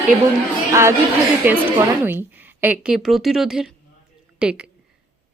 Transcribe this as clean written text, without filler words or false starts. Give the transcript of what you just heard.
এবং আগে ভাগে টেস্ট করানোই একে প্রতিরোধের টেক।